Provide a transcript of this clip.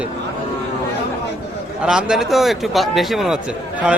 আর আমদানি তো একটু বেশি মনে হচ্ছে।